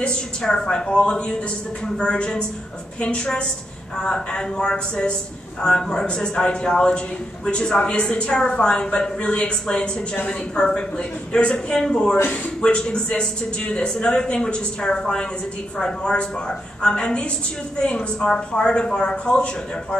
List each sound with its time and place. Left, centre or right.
0.0 s a man's voice: centre